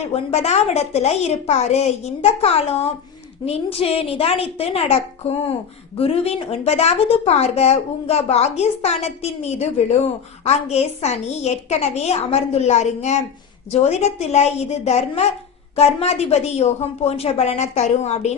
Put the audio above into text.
9ஆம் இடத்துல இருப்பாரு. இந்த காலம் நின்று நிதானித்து நடக்கும். குருவின் 9வது பார்வை உங்க பாக்கியஸ்தானத்தின் மீது விழும். அங்கே சனி ஏற்கனவே அமர்ந்துள்ளாருங்க. ஜோதிடத்துல இது தர்ம கர்மாதிபதி யோகம் போன்ற பலனை தரும் அப்படின்னு.